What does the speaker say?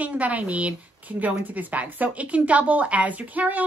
That I need can go into this bag. So it can double as your carry-on.